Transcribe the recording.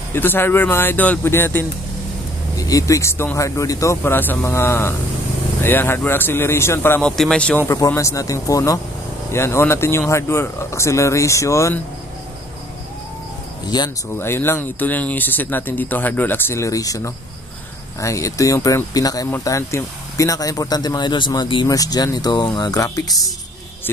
Dito sa hardware mga idol, pwede natin i-tweaks tong hardware dito para sa mga, ayan, hardware acceleration para ma-optimize yung performance nating phone, no? Ayan, on natin yung hardware acceleration. Ayan, so ayun lang, ito lang yung isi-set natin dito, hardware acceleration, no? Ay, ito yung pinaka-importante mga idol sa mga gamers dyan, itong graphics.